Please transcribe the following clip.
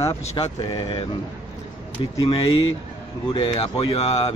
Da, pixkat, biktimei gure apoioa.